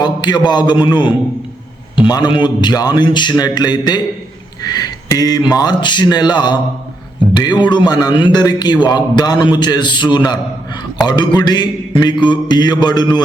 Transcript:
వాక్య భాగమును మనము ధ్యానించినట్లయితే ఈ మార్చి నెల దేవుడు మనందరికీ వాగ్దానము చేస్తున్నారు, అడుగుడి మీకు ఇయ్యబడును.